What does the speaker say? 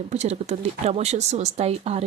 జరుగుతుంది. ప్రమోషన్స్ వస్తాయి.